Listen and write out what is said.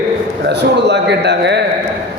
ரசூலுல்லாஹ் கேட்டாங்க.